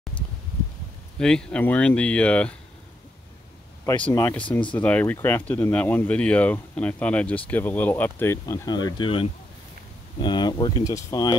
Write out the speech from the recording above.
Hey, I'm wearing the bison moccasins that I recrafted in that one video, and I thought I'd just give a little update on how they're doing. Working just fine.